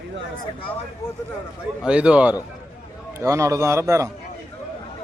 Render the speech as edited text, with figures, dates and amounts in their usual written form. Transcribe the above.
5-6. ఏమన్నా అడుగుతున్నారా బేరం?